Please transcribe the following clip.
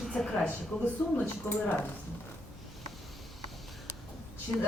Це краще, коли сумно чи коли радісно? Чи